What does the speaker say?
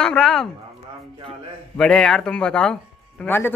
राम राम। राम राम, क्या हाल है? बड़े यार, तुम बताओ। मान लो।